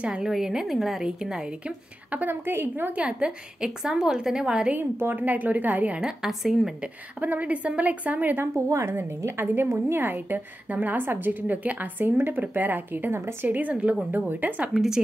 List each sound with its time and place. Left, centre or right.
0.0 s a woman's voice: centre
1.6 s a woman's voice: right
2.4 s a woman's voice: right
3.1 s a woman's voice: centre
4.7 s a woman's voice: right
5.2 s a woman's voice: right
5.9 s a woman's voice: centre
6.4 s a woman's voice: centre
6.8 s a woman's voice: right
8.5 s a woman's voice: right
8.9 s a woman's voice: right
13.2 s a woman's voice: right
13.5 s a woman's voice: right